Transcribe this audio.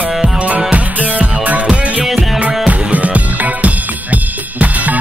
Hour after hour, work is never over.